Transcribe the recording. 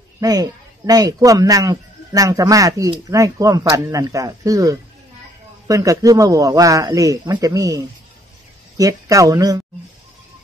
ในความนั่งสมาธิ ในความฝันนั่นก็คือ เพิ่นก็คือมาบอกว่าเลขมันจะมี 791